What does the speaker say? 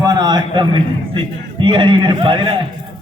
ஆட்டம். D அணியினர் 16.